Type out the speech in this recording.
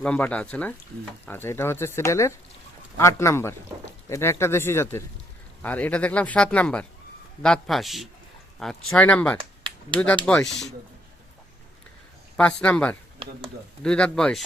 লম্বাটা আছে না? আচ্ছা, এটা হচ্ছে সিরিয়ালের 8 নাম্বার। এটা একটা দেশি জাতের। আর এটা দেখলাম 7 নাম্বার, দাঁত ফাঁস। আর 6 নাম্বার, দুই দাঁত বয়স। 5 নাম্বার, দুই দাঁত বয়স।